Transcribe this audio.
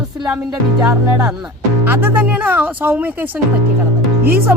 ഇസ്ലാമിന്റെ വിചാരണയുടെ അന്ന് അത് തന്നെയാണ് സൗമ്യ കേസിനും പറ്റിക്കണത്. ഈ